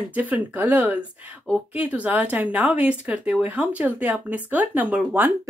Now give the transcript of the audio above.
Different colours. Okay, तो ज़्यादा time ना वेस्ट करते हुए हम चलते हैं अपने स्कर्ट नंबर 1 पे।